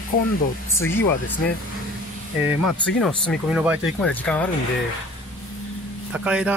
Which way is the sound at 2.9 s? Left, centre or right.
Centre.